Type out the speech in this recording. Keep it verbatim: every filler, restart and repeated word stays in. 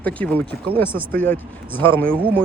Такі великі колеса стоять з гарною гумою.